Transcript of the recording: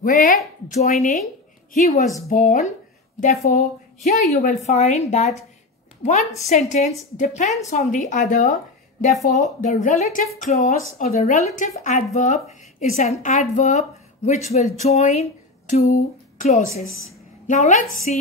Where joining he was born. Therefore, here you will find that one sentence depends on the other. Therefore, the relative clause or the relative adverb is an adverb which will join two clauses. Now let's see.